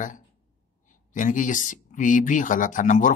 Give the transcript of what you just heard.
है, यानी कि ये बी भी गलत है। नंबर।